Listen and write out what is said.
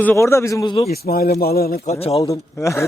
Buzluk orada bizim buzluk. İsmail'in balığını çaldım.